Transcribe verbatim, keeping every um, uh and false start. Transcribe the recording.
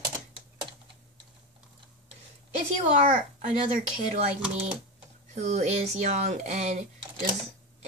If you are another kid like me who is young and does.